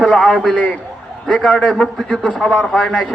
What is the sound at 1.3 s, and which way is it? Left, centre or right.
A man's voice, left.